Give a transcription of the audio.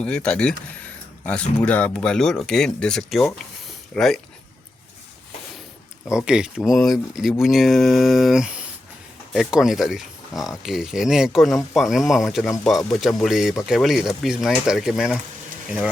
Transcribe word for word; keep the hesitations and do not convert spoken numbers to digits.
Ke tak ada. Ha, semua dah berbalut. Okey, dia secure. Right. Okey, cuma dia punya aircon ni tak ada. Ha, okey, yang ni aircon nampak memang macam nampak macam boleh pakai balik, tapi sebenarnya tak recommend lah. Ini orang.